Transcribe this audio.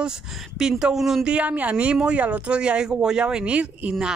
Pinto uno un día, me animo y al otro día digo voy a venir y nada.